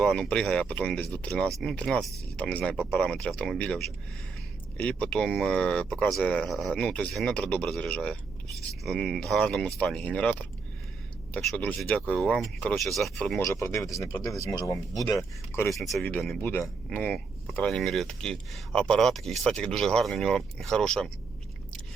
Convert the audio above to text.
Ну, пригає, а потім десь до 13, ну 13, там не знаю, по параметрі автомобіля вже. І потім показує, ну, тобто генератор добре заряджає. Тобто в гарному стані генератор. Так що, друзі, дякую вам. Коротше, завтра може продивитись, не продивитись, може, вам буде корисно це відео, не буде. Ну, по крайней мере, такий апарат. І, кстати, дуже гарний, у нього хороша.